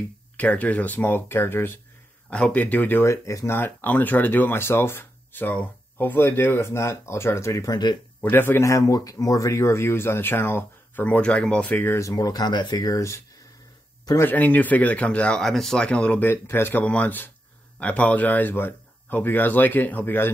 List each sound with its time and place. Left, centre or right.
0.4 s speech: centre
2.2 s speech: centre
3.1 s speech: left
7.7 s speech: left
8.2 s speech: left
8.6 s speech: left
12.0 s speech: left
12.8 s speech: left
14.3 s speech: centre
16.3 s speech: left
16.8 s speech: centre